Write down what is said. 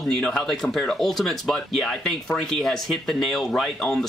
and you know, how they compare to Ultimates, but yeah, I think Frankie has hit the nail right on the